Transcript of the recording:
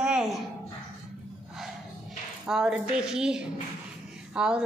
है। और देखिए और।